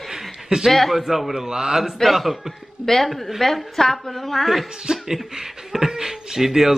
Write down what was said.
She puts up with a lot of stuff. Beth, top of the line. She deals.